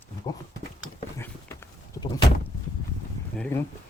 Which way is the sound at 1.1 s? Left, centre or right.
Centre.